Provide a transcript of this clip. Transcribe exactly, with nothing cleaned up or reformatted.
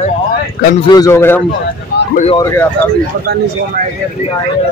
Confuse हो गए हम, कोई और गया था अभी। पता नहीं कौन आएगा अभी आए।